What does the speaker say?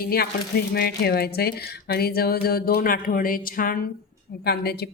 आपण फ्रीजमध्ये ठेवायचं आहे आणि जवळजवळ 2 आठवडे छान कांद्याची.